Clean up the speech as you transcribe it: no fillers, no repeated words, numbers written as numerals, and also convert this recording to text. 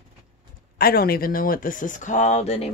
I don't even know what this is called anymore.